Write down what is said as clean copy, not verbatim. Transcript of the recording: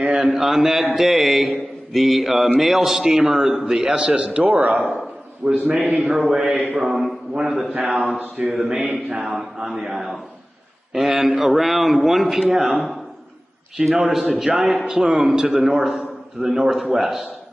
And on that day, the mail steamer, the SS Dora, was making her way from one of the towns to the main town on the island. And around 1 p.m., she noticed a giant plume to the northwest.